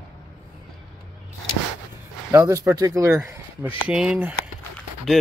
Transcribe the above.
Now this particular machine did